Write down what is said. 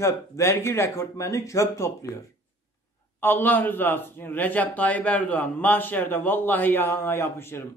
Çöp, vergi rekortmeni çöp topluyor. Allah rızası için Recep Tayyip Erdoğan, mahşerde vallahi yahana yapışırım.